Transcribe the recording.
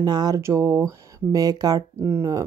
अनार जो मैं काट।